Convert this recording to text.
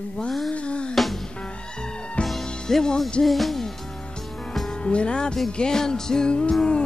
Why? Then one day, when I began to